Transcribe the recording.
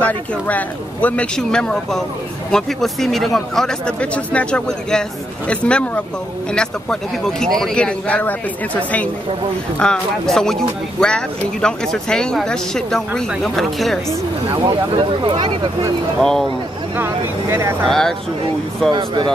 Anybody can rap. What makes you memorable? When people see me, they're going, oh, that's the bitch who snatched her wig. Yes, it's memorable. And that's the part that people keep forgetting. Battle rap is entertainment. So when you rap and you don't entertain, that shit don't read. Nobody cares. I asked you who you felt stood out.